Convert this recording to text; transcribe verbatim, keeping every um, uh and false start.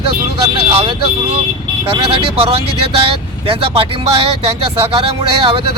सुरू करण्या अवैध सुरू करण्यासाठी परवानगी देत आहेत. त्यांचा पाठिंबा आहे. त्यांच्या सहकार्यामुळे हे अवैध.